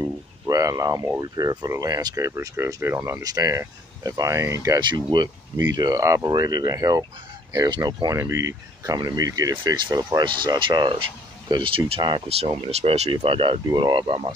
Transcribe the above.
Riding lawnmower repair for the landscapers because they don't understand. If I ain't got you with me to operate it and help, there's no point in me coming to me to get it fixed for the prices I charge, because it's too time consuming, especially if I got to do it all by myself.